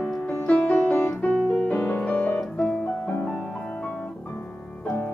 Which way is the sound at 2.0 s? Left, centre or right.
Centre.